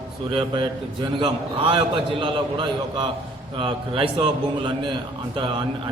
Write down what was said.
సూర్యాపేట, జనగాం ఆ యొక్క జిల్లాలో కూడా ఈ యొక్క క్రైస్తవ భూములన్నీ అంత.